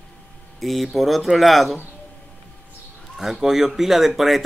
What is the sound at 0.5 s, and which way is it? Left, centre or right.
Speech, centre.